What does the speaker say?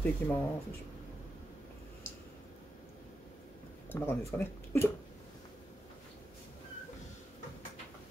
ていきます。よいしょ。こんな感じですかね。よいしょ。